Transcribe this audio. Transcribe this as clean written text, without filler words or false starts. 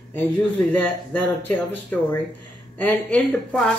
And usually that'll tell the story. And in the process,